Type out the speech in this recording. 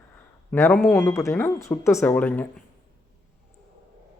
நிறமும் வந்து பார்த்திங்கன்னா சுத்த செவலைங்க.